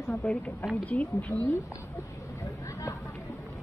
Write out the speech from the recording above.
Sampai dekat RJB.